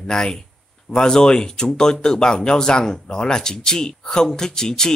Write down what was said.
Này. Và rồi chúng tôi tự bảo nhau rằng đó là chính trị, không thích chính trị.